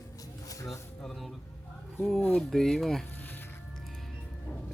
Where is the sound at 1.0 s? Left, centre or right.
Centre.